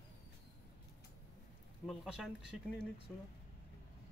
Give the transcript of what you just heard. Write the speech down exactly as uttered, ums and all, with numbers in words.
ما لقاش عندك شي كنينيكس ولا؟